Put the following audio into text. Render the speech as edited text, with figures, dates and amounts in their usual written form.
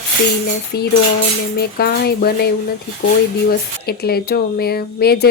ને શીરો ને મેં કાંઈ બનાવ્યું નથી કોઈ દિવસ. એટલે જો મેં જ.